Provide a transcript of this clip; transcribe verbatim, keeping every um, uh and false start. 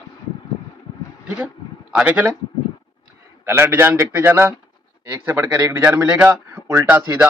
ठीक है, आगे चलें, कलर डिजाइन देखते जाना, एक से बढ़कर एक डिजाइन मिलेगा। उल्टा सीधा।